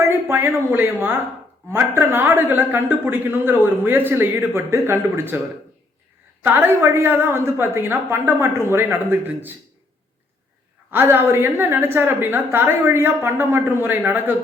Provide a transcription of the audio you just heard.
வழி பயணம் மூலியமா மற்ற நாடுகளை கண்டுபிடிக்கணுங்கிற ஒரு முயற்சியில ஈடுபட்டு கண்டுபிடிச்சவர். தரை வழியா தான் வந்து பாத்தீங்கன்னா பண்டமாற்று முறை நடந்துட்டு இருந்துச்சு. அது அவர் என்ன நினைச்சார் அப்படின்னா, தரை வழியா பண்டமாற்று முறை நடக்க